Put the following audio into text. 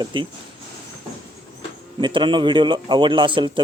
मित्रांनो, व्हिडिओ आवडला असेल तर.